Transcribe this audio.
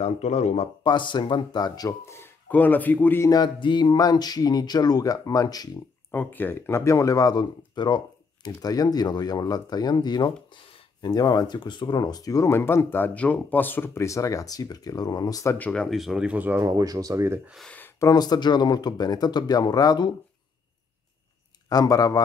Tanto la Roma passa in vantaggio con la figurina di Mancini, Gianluca Mancini. Ok, ne abbiamo levato però il tagliandino, togliamo il tagliandino e andiamo avanti con questo pronostico. Roma in vantaggio, un po' a sorpresa ragazzi, perché la Roma non sta giocando, io sono tifoso della Roma, voi ce lo sapete, però non sta giocando molto bene. Intanto abbiamo Radu, Ambara.